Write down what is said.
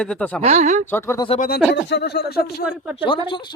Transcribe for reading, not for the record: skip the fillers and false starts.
দিতেছে আমার। হ্যাঁ। শর্ট করতেছে বাজান, সরো সরো সরো সরো সরো সরো।